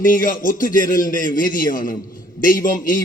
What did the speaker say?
ആത്മീക ഒത്തുചേരലിന്റെ വേദിയാണ്. ദൈവം ഈ